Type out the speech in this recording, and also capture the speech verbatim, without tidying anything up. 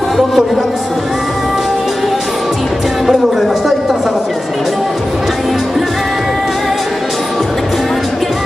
フロントリラックスです。ありがとうございました。一旦下がってください。